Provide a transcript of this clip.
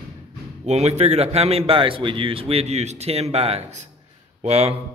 When we figured up how many bags we'd used, we had used 10 bags. Well,